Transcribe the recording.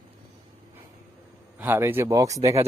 আর এই যে বক্স দেখা।